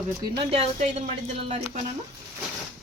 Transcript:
ಬೇಕು. ಇನ್ನೊಂದು ಯಾವ್ದಕ್ಕೆ ಇದನ್ನ ಮಾಡಿದ್ದಿಲ್ಲಲ್ಲ ರೀಪ ನಾನು.